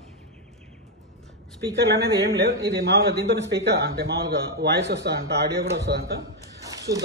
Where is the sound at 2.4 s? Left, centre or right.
Right.